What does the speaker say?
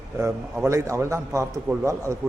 அவள்தான் பார்த்து கொள்வாள். அது.